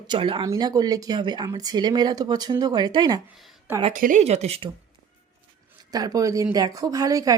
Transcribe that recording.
চলো, আমি না করলে কী হবে, আমার ছেলেমেয়েরা তো পছন্দ করে, তাই না? তারা খেলেই যথেষ্ট। তারপরের দিন দেখো ভালোই।